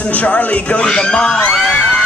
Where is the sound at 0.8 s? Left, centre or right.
Centre.